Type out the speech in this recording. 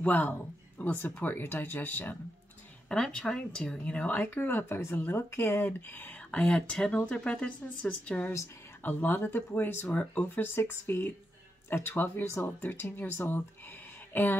Well will support your digestion. And I'm trying to, you know, I grew up, I was a little kid. I had 10 older brothers and sisters. A lot of the boys were over 6 feet at 12 years old, 13 years old. And